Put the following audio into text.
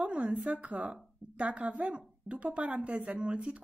Însă că dacă avem după paranteză înmulțit